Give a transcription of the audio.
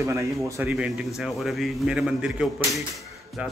बनाई है, बहुत सारी पेंटिंग्स हैं। और अभी मेरे मंदिर के ऊपर भी रात।